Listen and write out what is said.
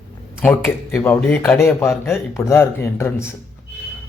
Okay, இப்போ அப்படியே கடையை பாருங்கள். இப்படி தான் இருக்கும் என்ட்ரன்ஸு.